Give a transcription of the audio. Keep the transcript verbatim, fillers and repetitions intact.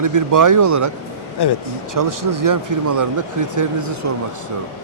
Bir bayi olarak Evet. çalıştığınız yem firmalarında kriterinizi sormak istiyorum.